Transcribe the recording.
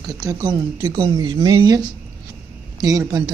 Acá estoy con mis medias y el pantalón.